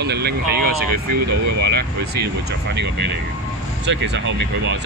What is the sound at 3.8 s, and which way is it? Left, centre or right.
Speech, right.